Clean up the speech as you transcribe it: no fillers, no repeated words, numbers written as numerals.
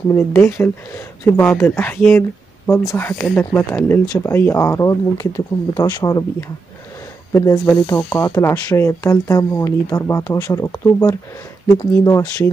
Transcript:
من الداخل في بعض الأحيان. بنصحك انك ما تقللش بأي أعراض ممكن تكون بتشعر بيها. بالنسبة لتوقعات العشرية الثالثة مواليد 14 أكتوبر ل 22.